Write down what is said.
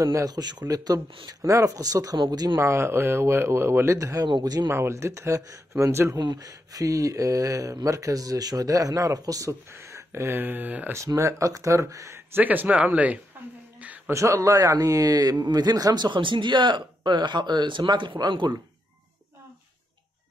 انها تخش كلية طب. هنعرف قصتها، موجودين مع والدها، موجودين مع والدتها في منزلهم في مركز الشهداء. هنعرف قصة أسماء أكتر. ازيك يا أسماء، عاملة إيه؟ الحمد لله. ما شاء الله، يعني 255 دقيقة سمعت القرآن كله. آه.